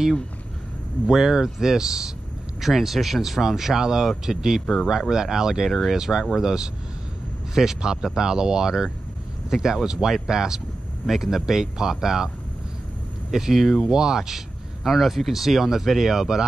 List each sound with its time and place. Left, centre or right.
1.0 s speech: centre
2.6 s speech: centre
5.7 s speech: centre
5.9 s speech: centre
13.3 s speech: centre